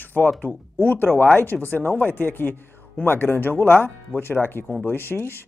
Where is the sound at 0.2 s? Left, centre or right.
Left.